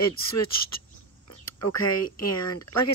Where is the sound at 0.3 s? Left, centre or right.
Left.